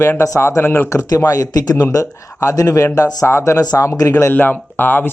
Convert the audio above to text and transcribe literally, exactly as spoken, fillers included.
വേണ്ട സാധനങ്ങൾ കൃത്യമായി എത്തിക്കുന്നുണ്ട്. അതിനു വേണ്ട സാധന സാമഗ്രികളെല്ലാം ആവശ്യ.